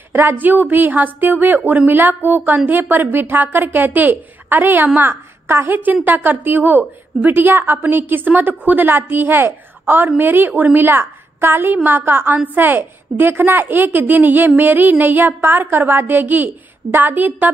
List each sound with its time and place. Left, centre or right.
0.1 s a woman's voice: right
0.4 s a woman's voice: right
4.9 s a woman's voice: right
5.7 s a woman's voice: right
10.9 s a woman's voice: right
11.7 s a woman's voice: right